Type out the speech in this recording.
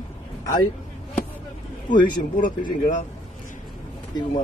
Ai, ku ishin burrat, ishin gratë, iku.